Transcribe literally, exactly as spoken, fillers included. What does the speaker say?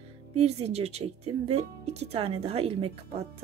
Bir zincir çektim ve iki tane daha ilmek kapattım.